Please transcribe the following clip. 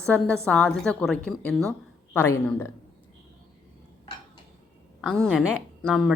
ക്യാൻസറിൻ്റെ സാധ്യത കുറയ്ക്കും എന്ന് പറയുന്നുണ്ട്. അങ്ങനെ നമ്മുടെ.